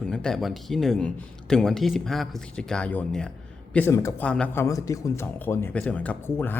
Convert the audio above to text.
ตั้งแต่วันที่ 1 ถึงวันที่ 15 พฤศจิกายนเนี่ยเปรียบเสมือนกับความรักความรู้สึกที่คุณสองคนเนี่ยเปรียบเสมือนกับคู่รัก